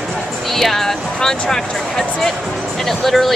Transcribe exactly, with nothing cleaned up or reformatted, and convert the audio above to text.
The uh, contractor cuts it, and it literally